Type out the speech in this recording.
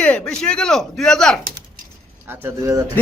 বেশি হয়ে গেল, 2000। আচ্ছা, 2000।